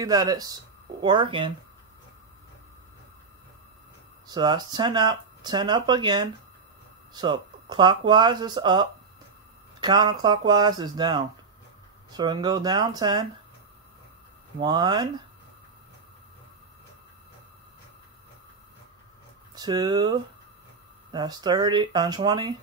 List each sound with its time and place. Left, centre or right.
0.0 s speech: centre
4.3 s speech: centre
14.6 s speech: centre
19.5 s speech: centre